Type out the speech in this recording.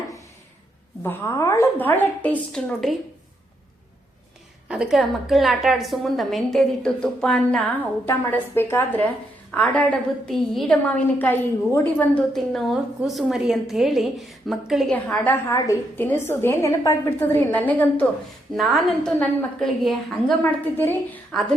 ಭಾಳ ಭಾಳ ಟೇಸ್ಟ್ ನೋಡ್ರಿ. ಅದಕ್ಕೆ ಮಕ್ಕಳನ್ನ ಆಟ ಆಡಿಸೋ ಮುಂದೆ ಮೆಂತ್ಯದಿಟ್ಟು ತುಪ್ಪ ಅನ್ನ ಊಟ ಮಾಡಿಸ್ಬೇಕಾದ್ರೆ ಆಡಾಡ ಬುತ್ತಿ ಈಡ ಮಾವಿನಕಾಯಿ ಓಡಿ ಬಂದು ತಿನ್ನೋ ಕೂಸುಮರಿ ಅಂತ ಹೇಳಿ ಮಕ್ಕಳಿಗೆ ಹಾಡ ಹಾಡಿ ತಿನ್ನಿಸೋದೇ ನೆನಪಾಗ್ಬಿಡ್ತದ್ರಿ ನನಗಂತೂ. ನಾನಂತೂ ನನ್ನ ಮಕ್ಕಳಿಗೆ ಹಂಗೆ ಮಾಡ್ತಿದ್ದೆ ರೀ. ಅದನ್ನ.